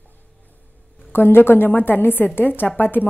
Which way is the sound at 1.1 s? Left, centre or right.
Left.